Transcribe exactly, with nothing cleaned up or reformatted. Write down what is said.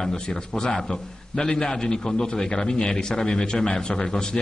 Quando si era sposato. Dalle indagini condotte dai carabinieri sarebbe invece emerso che il consigliere